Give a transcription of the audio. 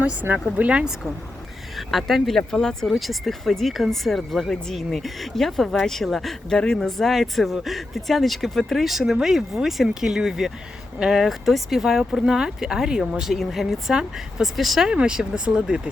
Ось на Кобилянську. А там біля палацу урочистих подій концерт благодійний. Я побачила Дарину Зайцеву, Тетяночку Петришину, мої бусинки любі. Хтось співає оперну арію, може, Інга Міцан. Поспішаємо, щоб насолодитись.